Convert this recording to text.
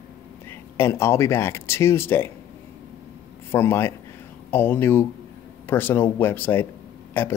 And I'll be back Tuesday for my all-new personal website episode.